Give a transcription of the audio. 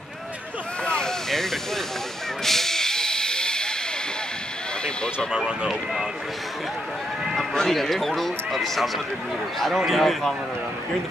Eric I think Botar might run the open mile. I'm running a total of 600 meters. I don't know if I'm gonna run. You're in the